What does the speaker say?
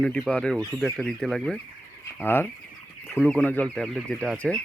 Immunity পাওয়ারের ওষুধ একটা দিতে লাগবে, আর ফ্লুকোনাজল ট্যাবলেট যেটা আছে।